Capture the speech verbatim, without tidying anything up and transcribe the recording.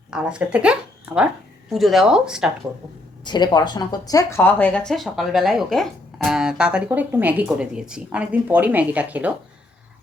আর আজকের থেকে আবার পুজো দেওয়াও স্টার্ট করব। ছেলে পড়াশোনা করছে, খাওয়া হয়ে গেছে। সকালবেলায় ওকে তাড়াতাড়ি করে একটু ম্যাগি করে দিয়েছি, অনেকদিন পরই ম্যাগিটা খেলো।